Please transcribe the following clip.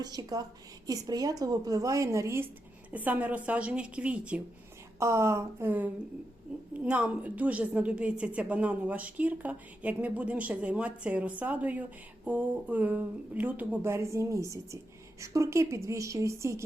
Горщиках і сприятливо впливає на ріст саме розсаджених квітів. А нам дуже знадобиться ця бананова шкірка, як ми будемо ще займатися розсадою у лютому-березні місяці. Шкурки підвищують стійкість.